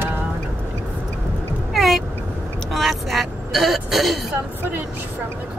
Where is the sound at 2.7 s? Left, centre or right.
Centre.